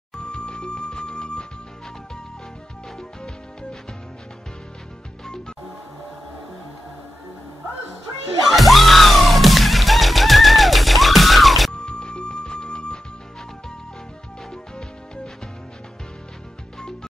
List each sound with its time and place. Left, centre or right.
0.1 s music: centre
8.5 s music: centre
11.7 s music: centre